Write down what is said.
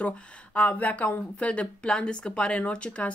A avea ca un fel de plan de scăpare în orice caz.